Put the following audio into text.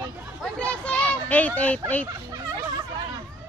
8, 8, 8.